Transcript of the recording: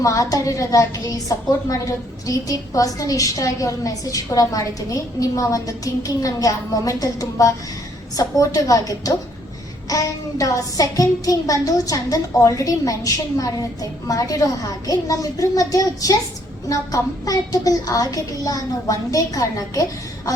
ಮಾತಾಡಿರೋದಾಗ್ಲಿ, support ಮಾಡಿರೋ ರೀತಿ personally ಇಷ್ಟ ಆಗಿ ಅವ್ರ ಮೆಸೇಜ್ ಕೂಡ ಮಾಡಿದ್ದೀನಿ. ನಿಮ್ಮ ಒಂದು ಥಿಂಕಿಂಗ್ ನನಗೆ ಆ ಮೊಮೆಂಟಲ್ಲಿ ತುಂಬ ಸಪೋರ್ಟಿವ್ ಆಗಿತ್ತು. And second thing ಬಂದು, ಚಂದನ್ ಆಲ್ರೆಡಿ ಮೆನ್ಷನ್ ಮಾಡಿರೋ ಹಾಗೆ ನಮ್ಮಿಬ್ಬರ ಮಧ್ಯೆ ಜಸ್ಟ್ ನಾವು ಕಂಪ್ಯಾಟಬಲ್ ಆಗಿರಲಿಲ್ಲ ಅನ್ನೋ ಒಂದೇ ಕಾರಣಕ್ಕೆ.